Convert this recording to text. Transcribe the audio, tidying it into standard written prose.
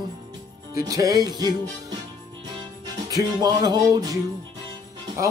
To take you, to wanna hold you. I